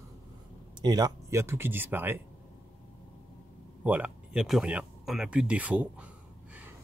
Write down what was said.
Et là, il y a tout qui disparaît. Voilà, il n'y a plus rien. On n'a plus de défaut.